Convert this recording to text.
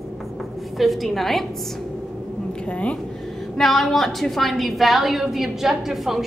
59ths. Okay. Now I want to find the value of the objective function.